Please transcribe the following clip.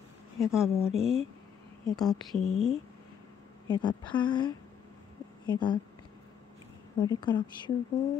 얘가 머리, 얘가 귀, 얘가 팔, 얘가 머리카락 치우고.